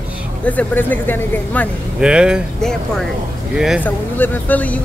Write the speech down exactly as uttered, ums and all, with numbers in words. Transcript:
Listen, but this niggas down there getting money. Yeah. That part. Yeah. So when you live in Philly, you